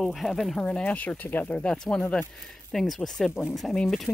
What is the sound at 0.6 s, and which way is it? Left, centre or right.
Speech, left.